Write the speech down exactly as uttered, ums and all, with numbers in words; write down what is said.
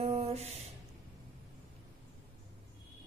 Terus.